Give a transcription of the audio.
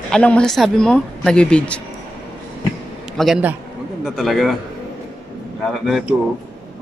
Anong masasabi mo? Nagbe-beach. Maganda. Maganda talaga. Lalo na ito, oh.